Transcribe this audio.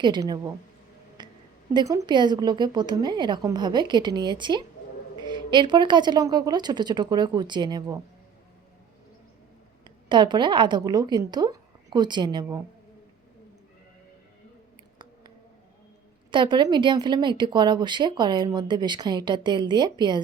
কেটে নেব। দেখুন, পেঁয়াজগুলোকে প্রথমে এরকমভাবে কেটে নিয়েছি। এরপরে কাঁচা লঙ্কাগুলো ছোট ছোট করে কুচিয়ে নেব। তারপরে আদাগুলোও কিন্তু কুচিয়ে নেব। তারপরে মিডিয়াম ফ্লেমে একটি কড়া বসিয়ে কড়াইয়ের মধ্যে বেশ খানিকটা তেল দিয়ে পেঁয়াজ।